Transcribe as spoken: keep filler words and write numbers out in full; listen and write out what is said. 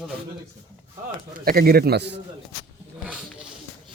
একা গিরেট মাছ।